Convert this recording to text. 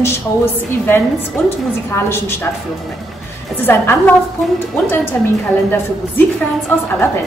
Shows, Events und musikalischen Stadtführungen. Es ist ein Anlaufpunkt und ein Terminkalender für Musikfans aus aller Welt.